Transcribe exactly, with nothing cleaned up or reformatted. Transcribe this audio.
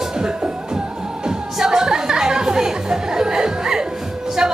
小宝肚子来了不得，小宝。